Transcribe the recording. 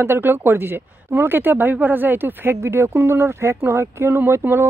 তাৰিখলৈকে কৰি দিছে। তোমালোকে এতিয়া ভাবিব পাৰা যে এইটো ফেক ভিডিঅ', কোনো ধৰণৰ ফেক নহয়, কিয়নো মই তোমালোকক।